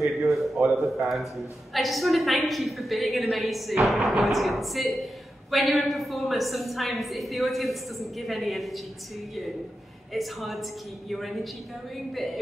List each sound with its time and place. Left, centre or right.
0.0 s a sound: centre
1.0 s a woman's voice: centre
10.1 s a woman's voice: centre